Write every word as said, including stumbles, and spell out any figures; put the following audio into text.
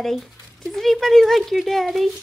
Does anybody like your daddy?